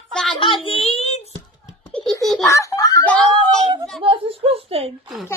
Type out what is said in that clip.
Sardines. That's disgusting.